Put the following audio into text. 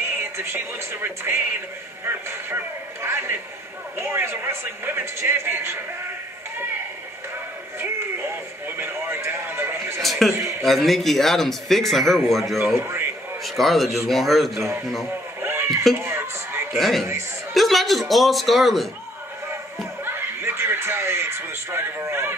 If she looks to retain her patented Warriors of Wrestling Women's Championship. Both women are down. They're representing As Nikki Adams fixing her wardrobe, Scarlett just want hers to, you know. Dang. This match is all Scarlett. Nikki retaliates with a strike of her own.